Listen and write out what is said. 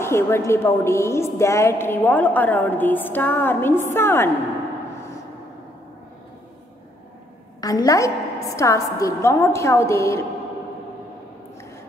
Heavenly bodies that revolve around the star means sun. Unlike stars, they not have their